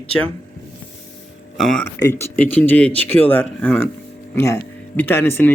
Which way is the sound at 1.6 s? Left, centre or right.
Centre.